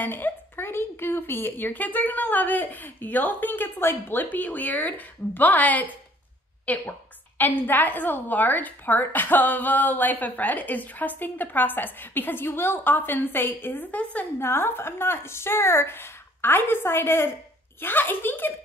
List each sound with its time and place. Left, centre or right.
0.0 s a woman's voice: left
14.4 s a woman's voice: left